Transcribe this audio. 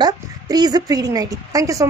3 zip feeding nighty. Thank you so.